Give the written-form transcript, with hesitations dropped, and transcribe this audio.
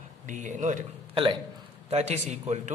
dA എന്ന് വരും, അല്ലേ? That is equal to.